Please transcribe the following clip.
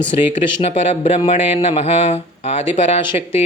శ్రీకృష్ణ పరబ్రహ్మణే నమః. ఆదిపరాశక్తి.